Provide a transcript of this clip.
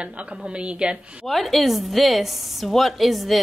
I'll come home and eat again. What is this? What is this?